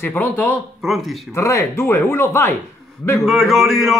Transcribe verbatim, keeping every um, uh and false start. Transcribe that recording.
Sei pronto? Prontissimo. tre, due, uno, vai! Begolino.